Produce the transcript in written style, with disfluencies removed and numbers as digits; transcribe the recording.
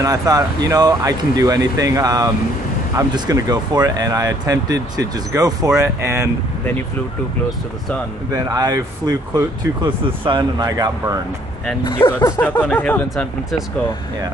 And I thought, you know, I can do anything. I'm just gonna go for it. And I attempted to just go for it, and then you flew too close to the sun. Then I flew too close to the sun and I got burned. And you got stuck on a hill in San Francisco. Yeah.